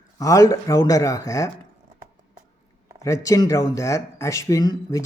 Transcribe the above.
ஆல்ரவுண்டராக Rachin Ravinder, Ashwin,